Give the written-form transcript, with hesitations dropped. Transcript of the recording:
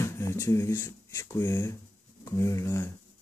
네, 7월 29일 금요일날.